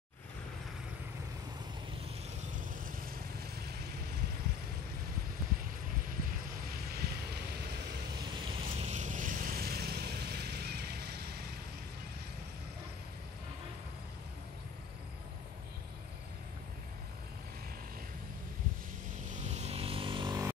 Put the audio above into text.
(no speech)